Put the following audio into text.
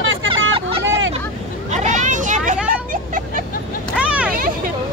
Mas katabulin. Aray! Ayaw. Ay!